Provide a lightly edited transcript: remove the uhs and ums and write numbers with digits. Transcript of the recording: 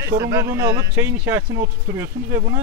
Sorumluluğunu alıp çayın içerisine oturtturuyorsunuz ve buna